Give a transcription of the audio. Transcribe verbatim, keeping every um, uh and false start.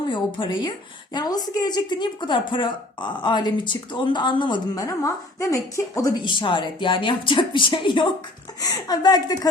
O parayı. Yani olası gelecekte niye bu kadar para alemi çıktı onu da anlamadım ben ama demek ki o da bir işaret. Yani yapacak bir şey yok. Yani belki de.